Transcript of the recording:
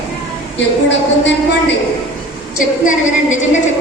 ఎక్కువ డబ్బు ఉందనుకోండి, చెప్తున్నాను వినండి, నిజంగా.